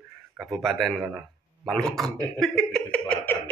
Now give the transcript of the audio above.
Kabupaten kono, Maluku. Selatan.